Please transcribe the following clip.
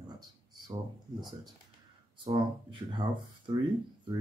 That. So this is it. So you should have 3, 3.